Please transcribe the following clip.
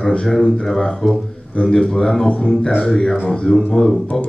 Desarrollar un trabajo donde podamos juntar, digamos, de un modo un poco